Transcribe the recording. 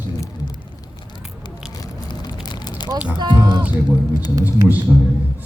낙타제 뭐 이런 거 있잖아요. 생물 시간에.